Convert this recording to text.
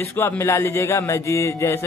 इसको आप मिला लीजिएगा। मैं जी जैसे।